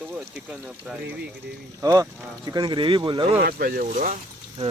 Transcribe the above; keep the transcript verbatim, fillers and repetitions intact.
Chicken gravy gravy. हो, chicken gravy बोलला हो. पाहिजे एवढं.